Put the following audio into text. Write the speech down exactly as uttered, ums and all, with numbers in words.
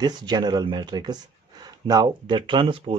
This general matrix. Now the transpose.